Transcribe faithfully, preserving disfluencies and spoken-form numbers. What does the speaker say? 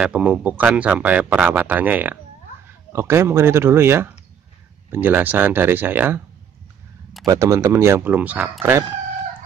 Pemupukan sampai perawatannya ya. Oke, mungkin itu dulu ya penjelasan dari saya. Buat teman-teman yang belum subscribe,